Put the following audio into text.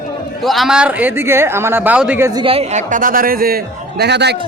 তো আমার এদিকে, আমার বাউ দিকে জিগাই একটা দাদারে যে দেখা যাক।